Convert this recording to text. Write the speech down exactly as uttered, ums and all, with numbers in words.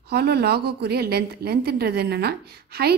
Hollow லாகுக்குரிய length லென்த்ன்றது என்னென்னா height.